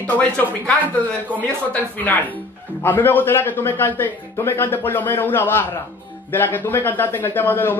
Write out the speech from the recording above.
Verso picante desde el comienzo hasta el final. A mí me gustaría que tú me cantes por lo menos una barra de la que tú me cantaste en el tema de lo